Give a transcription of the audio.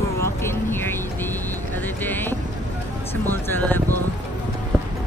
We're walking here the other day. It's a multi-level.